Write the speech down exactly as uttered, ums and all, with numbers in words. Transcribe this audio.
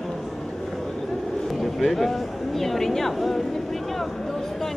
Не прийме? Не прийняв. Не прийняв до останнього.